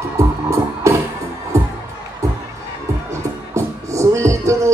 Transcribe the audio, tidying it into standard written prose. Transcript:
Sweet.